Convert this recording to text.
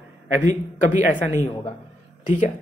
अभी कभी ऐसा नहीं होगा, ठीक है।